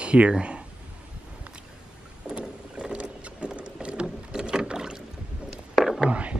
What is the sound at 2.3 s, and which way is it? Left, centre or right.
Boat, right.